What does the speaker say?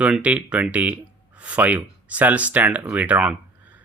2025 shall stand withdrawn.